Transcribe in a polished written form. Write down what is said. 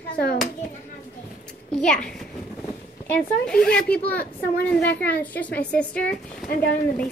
So, yeah. And sorry if you hear someone in the background, it's just my sister. I'm down in the basement.